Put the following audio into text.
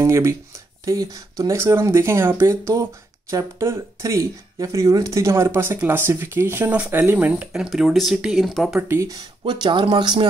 अभी, ठीक है। तो नेक्स्ट अगर हम देखें यहाँ पे तो चैप्टर 3 या फिर यूनिट 3 जो हमारे पास है classification of element and periodicity in property, वो 4 मार्क्स में।